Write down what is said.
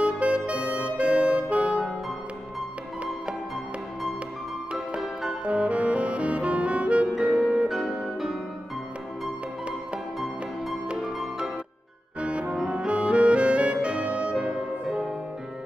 (no speech)